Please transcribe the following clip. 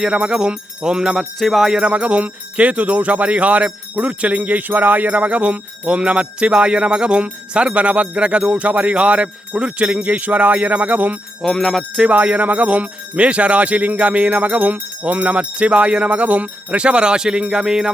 நமகவும் ஓம் நமச்சிவாய நமகவும். கேது தோஷ பரிகார குளிர்ச்சிலிங்கேஸ்வராய நமகவும் ஓம் நமச்சிவாய நமகவும். சர்வநவக்கிரக தோஷ பரிகார குளிர்ச்சிலிங்கேஸ்வராய நமகவும் ஓம் நமச்சிவாய நமகவும். மேஷராசிலிங்கமே நமகவும் ஓம் நமச்சிவாய நமகவும். ரிஷபராசிலிங்கமே.